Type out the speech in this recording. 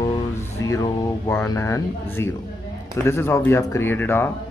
0, 1 and 0. So this is how we have created our